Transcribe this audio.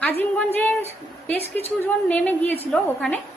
আজিমগঞ্জে বেশ কিছু জন নেমে গিয়েছিল ওখানে।